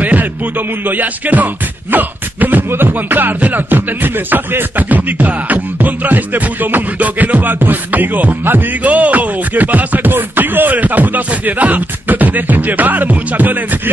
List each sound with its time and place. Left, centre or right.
0.0 s music: right